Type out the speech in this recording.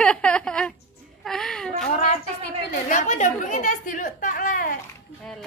Ora artis TV lho. Lah aku ndabungi tes diluk tak lek.